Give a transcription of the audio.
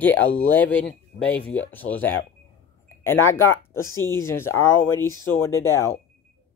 Get 11 Bayview episodes out. And I got the seasons already sorted out.